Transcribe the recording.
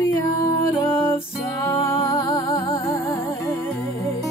Out of sight.